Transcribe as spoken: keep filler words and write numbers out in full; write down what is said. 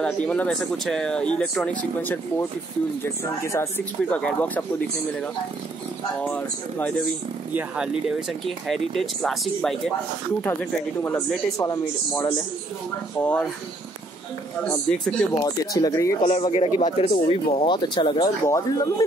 आती है, मतलब ऐसा कुछ है। Electronic sequential port fuel injection के साथ सिक्स स्पीड का गियरबॉक्स आपको देखने मिलेगा। और bye the way ये हार्ली डेविडसन की heritage classic bike है, two thousand twenty two मतलब लेटेस्ट वाला मॉडल है। और आप देख सकते हो बहुत ही अच्छी लग रही है। कलर वगैरह की बात करें तो वो भी बहुत अच्छा लग रहा है और बहुत लंबी।